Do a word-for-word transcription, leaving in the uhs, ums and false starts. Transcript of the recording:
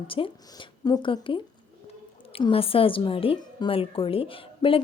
ಮುಂಚೆ ಮುಖಕ್ಕೆ ಮಸಾಜ್ ಮಾಡಿ ಮಲ್ಕೊಳ್ಳಿ. ಬೆಳಗ್ಗೆ.